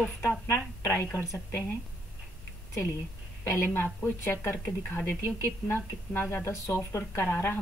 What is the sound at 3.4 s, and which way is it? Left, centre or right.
Speech, left.